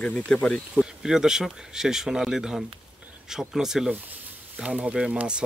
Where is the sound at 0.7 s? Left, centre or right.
Centre.